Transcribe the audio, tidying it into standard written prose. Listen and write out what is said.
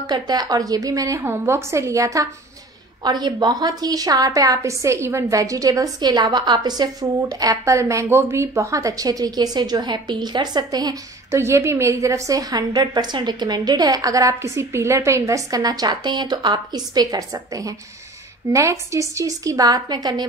करता है और ये भी मैंने होमवर्क से लिया था और ये बहुत ही शार्प है। आप इससे इवन वेजिटेबल्स के अलावा आप इसे fruit, Apple, mango भी बहुत अच्छे तरीके से जो है पील कर सकते हैं। तो ये भी मेरी तरफ से 100% रिकमेंडेड है। अगर आप किसी पीलर पे इन्वेस्ट करना चाहते हैं तो आप इस पे कर सकते हैं। नेक्स्ट जिस चीज़ की बात मैं करने